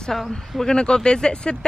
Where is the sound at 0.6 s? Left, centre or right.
Centre.